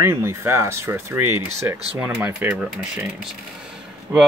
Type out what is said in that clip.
Extremely fast for a 386, one of my favorite machines. Well,